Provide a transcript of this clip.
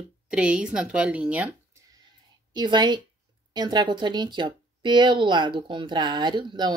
3 na toalhinha. E vai entrar com a toalhinha aqui, ó, pelo lado contrário da